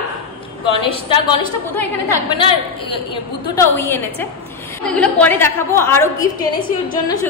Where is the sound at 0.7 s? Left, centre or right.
Centre.